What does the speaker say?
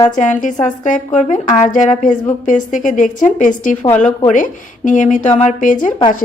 চ্যানেলটি সাবস্ক্রাইব করবেন। আর যারা ফেসবুক পেজ থেকে দেখছেন, পেজটি ফলো করে নিয়মিত আমার পেজের পাশে।